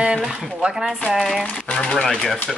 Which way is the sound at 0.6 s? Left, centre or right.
Centre.